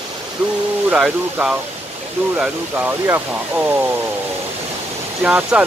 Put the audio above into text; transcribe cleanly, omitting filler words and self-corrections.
愈来愈高，愈来愈高，你也看哦，真赞。